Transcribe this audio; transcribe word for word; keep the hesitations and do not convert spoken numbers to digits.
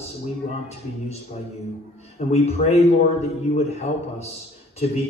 We want to be used by you. And we pray, Lord, that you would help us to be